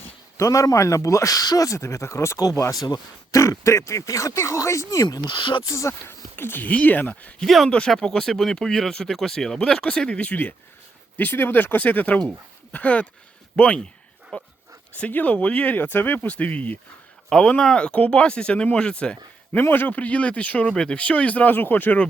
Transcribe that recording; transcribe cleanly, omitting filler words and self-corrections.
То нормально було. А що це тебе так розковбасило? Тр, три, три, тихо, тихо, хай знімлю. Ну що це за гієна? Йди он до ще покоси, бо не повірять, що ти косила. Будеш косити, йди сюди. Ти сюди будеш косити траву. Бонні. Сиділа в вольєрі, оце випустив її, а вона ковбаситься, не може це. Не може оприділити, що робити. Все і зразу хоче робити.